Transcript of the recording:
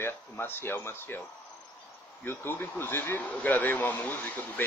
Maciel Maciel. YouTube, inclusive, eu gravei uma música do